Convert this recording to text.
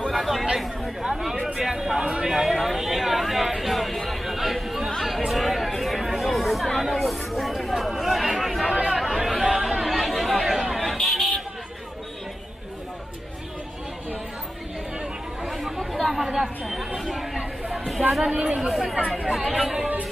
ज़्यादा नहीं लेंगे।